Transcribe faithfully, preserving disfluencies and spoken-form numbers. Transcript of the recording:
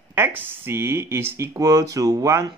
X C is equal to one.